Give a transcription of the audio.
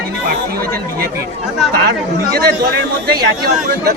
যিনি প্রার্থী হয়েছেন বিজেপির, তার নিজেদের দলের মধ্যেই একে অপরের দিকে।